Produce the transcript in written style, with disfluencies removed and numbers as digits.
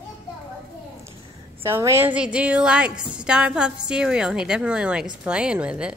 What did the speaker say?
So, Ramsey, do you like Star Puff cereal? He definitely likes playing with it.